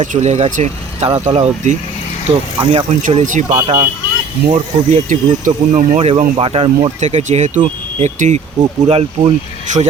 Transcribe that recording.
চলে গেছে তারাতলা অবধি। তো আমি এখন চলেছি বাটা মোড়, খুবই একটি গুরুত্বপূর্ণ মোড় এবং বাটার মোড় থেকে যেহেতু একটি উড়ালপুল সোজা।